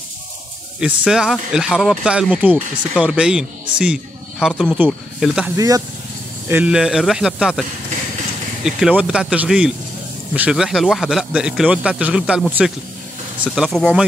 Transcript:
الساعة الحرارة بتاع الموتور ال 46 C حرارة الموتور. اللي تحت ديت الرحلة بتاعتك، الكيلوات بتاع التشغيل، مش الرحلة الواحدة، لا ده الكيلوات بتاع التشغيل بتاع الموتوسيكل 6400.